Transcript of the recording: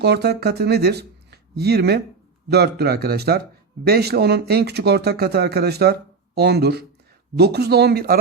Ortak katı nedir? 24'tür arkadaşlar. 5 ile 10'un en küçük ortak katı arkadaşlar 10'dur. 9 ile 11.